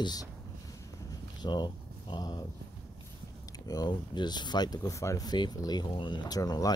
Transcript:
So, just fight the good fight of faith and lay hold on eternal life.